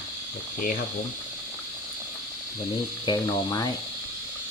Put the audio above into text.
โอเคครับผม วันนี้แกงหน่อไม้